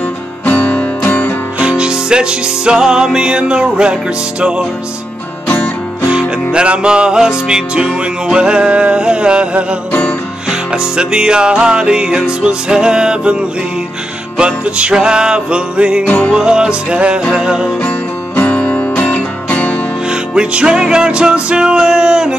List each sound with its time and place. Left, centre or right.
0.5 s music: left
1.6 s music: centre
6.0 s music: right
18.3 s music: left
20.1 s music: centre